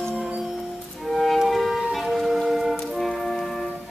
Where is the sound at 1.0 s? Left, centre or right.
Centre.